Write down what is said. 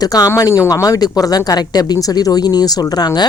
ஆமா நீங்க உங்க அம்மா வீட்டுக்கு போறதான் கரெக்ட் அப்படின்னு சொல்லி ரோஹிணியும் சொல்றாங்க.